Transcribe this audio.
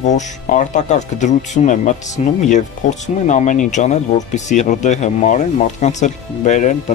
որ արտակարգ դրություն է մտցնում եւ փորձում են ամեն ինչ անել, որպեսզի հրդեհը մարեն, մարդկանց էլ բերեն։